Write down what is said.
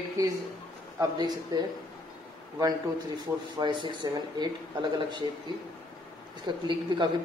Keys आप देख सकते हैं 1 2 3 4 5 6 7 8 अलग अलग शेप की। इसका क्लिक भी काफ़ी।